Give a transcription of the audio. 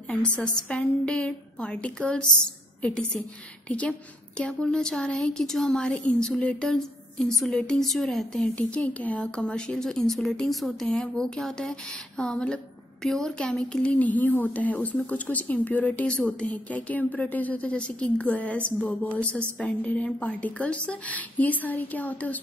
And suspended particles etc। ठीक है, क्या बोलना चाह रहा है कि जो हमारे इंसुलेटिंग्स जो रहते हैं, ठीक है, क्या कमर्शियल जो इंसुलेटिंग्स होते हैं वो क्या होता है, मतलब प्योर केमिकली नहीं होता है, उसमें कुछ कुछ इम्प्योरिटीज होते हैं। क्या क्या इम्प्योरिटीज होते हैं, जैसे कि gas, bubble, suspended and particles, ये सारे क्या होते हैं।